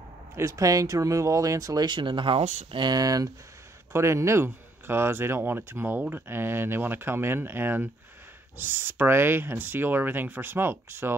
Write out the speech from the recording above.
Is paying to remove all the insulation in the house and put in new, because they don't want it to mold and they want to come in and spray and seal everything for smoke. So